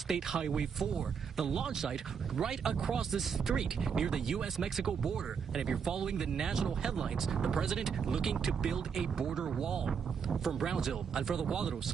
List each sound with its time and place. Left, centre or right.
0.1 s speech: centre
9.8 s speech: centre